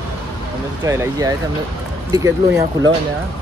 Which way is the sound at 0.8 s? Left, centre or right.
Centre.